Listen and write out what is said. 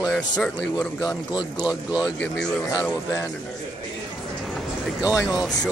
Certainly would have gone glug, glug, glug, and we would have had to abandon her. Going offshore.